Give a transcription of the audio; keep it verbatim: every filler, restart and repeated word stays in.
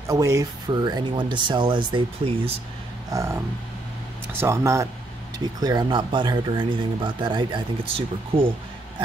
away for anyone to sell as they please. Um, so I'm not, to be clear, I'm not butthurt or anything about that. I, I think it's super cool.